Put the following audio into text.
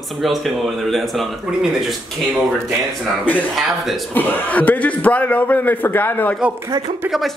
Some girls came over and they were dancing on it. What do you mean they just came over dancing on it? We didn't have this before. They just brought it over and they forgot and they're like, oh, can I come pick up my